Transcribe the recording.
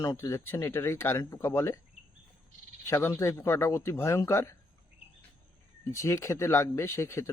উঠতে দেখছেন, এটারই কারেন্ট পোকা বলে। সাধারণত এই পোকাটা অতি ভয়ঙ্কর, যে খেতে লাগবে সেই ক্ষেতে।